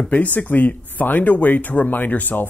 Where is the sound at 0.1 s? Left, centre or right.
Left.